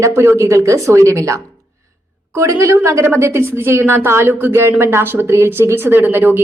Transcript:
കിടപ്പ് രോഗികൾക്ക് സ്വൈര്യമില്ല. കൊടുങ്ങല്ലൂർ നഗരമധ്യത്തിൽ സ്ഥിതി ചെയ്യുന്ന താലൂക്ക് ഗവൺമെന്റ് ആശുപത്രിയിൽ ചികിത്സ തേടുന്ന.